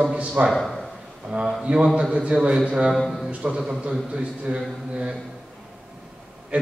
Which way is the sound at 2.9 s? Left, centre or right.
Centre.